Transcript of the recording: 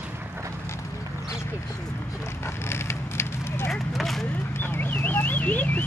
Just keep shooting and shooting. You're cool, dude.